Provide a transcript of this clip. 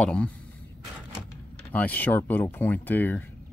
Nice sharp little point there.